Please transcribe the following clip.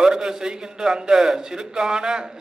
அவர்கள் செய்கின்ற அந்த சிறுக்கான